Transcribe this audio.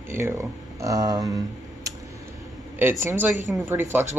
Ew. It seems like you can be pretty flexible.